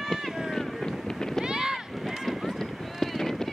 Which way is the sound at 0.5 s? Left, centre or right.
Centre.